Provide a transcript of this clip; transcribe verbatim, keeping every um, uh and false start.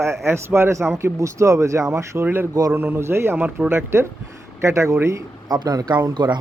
As far as আমাকে বুঝতে হবে যে আমার শরীরের গড়ন অনুযায়ী আমার প্রোডাক্টের ক্যাটাগরি আপনার কাউন্ট করা।